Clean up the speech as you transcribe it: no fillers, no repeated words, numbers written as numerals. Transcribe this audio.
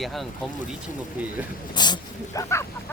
한 건물 2층 높이.